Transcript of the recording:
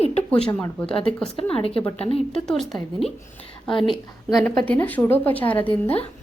ಇಟ್ಟು ಪೂಜೆ ಮಾಡ್ಬೋದು. ಅದಕ್ಕೋಸ್ಕರ ನಾನು ಅಡಿಕೆ ಬಟ್ಟನ್ನು ಇಟ್ಟು ತೋರಿಸ್ತಾ ಇದ್ದೀನಿ. ಗಣಪತಿನ ಷೋಡೋಪಚಾರದಿಂದ.